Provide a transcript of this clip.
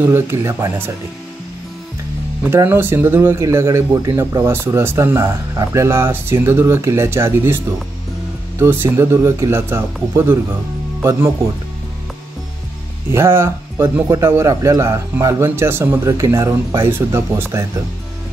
सिंधुदुर्ग किल्ला पाहण्यासाठी. मित्रांनो, सिंधुदुर्ग किल्ल्याकडे बोटीनं प्रवास सुरू असताना आपल्याला सिंधुदुर्ग किल्ल्याच्या आधी दिसतो तो सिंधुदुर्ग किल्ल्याचा उपदुर्ग पद्मकोट. ह्या पद्मकोटावर आपल्याला मालवणच्या समुद्र किनाऱ्यावरून पायीसुद्धा पोहोचता येतं.